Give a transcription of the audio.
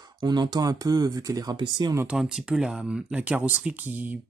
On entend un peu, vu qu'elle est rabaissée, on entend un petit peu la carrosserie qui